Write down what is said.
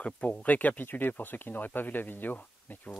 Pour récapituler, pour ceux qui n'auraient pas vu la vidéo, mais qui